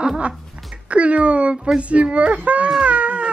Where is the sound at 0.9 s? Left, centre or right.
Right.